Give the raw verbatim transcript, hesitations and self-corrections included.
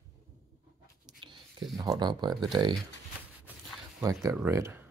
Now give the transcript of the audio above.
Getting hotter by the day. Like that red.